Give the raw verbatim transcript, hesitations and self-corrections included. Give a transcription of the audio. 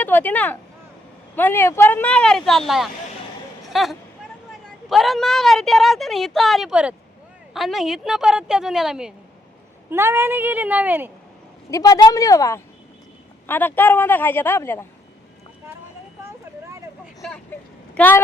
होती ना, म्हणले परत माघारी चालला, परत माघारी त्या रस्त्याने हिथं आली परत, आणि मग हिथनं परत त्या जुन्याला मिळली. नव्याने गेली, नव्याने. दीपा दमली बाबा. आता करवंदा खायच्यात आपल्याला. काय?